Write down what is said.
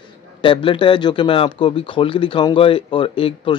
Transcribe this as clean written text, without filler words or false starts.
Tablet है जो कि मैं आपको अभी खोल के दिखाऊंगा और एक।